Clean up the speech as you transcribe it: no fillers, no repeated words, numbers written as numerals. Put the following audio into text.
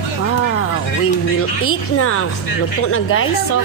Wow, we will eat now. Luto na, guys. So,